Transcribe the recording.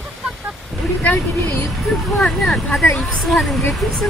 우리 딸들이 유튜브 하면 바다 입수하는 게 필수.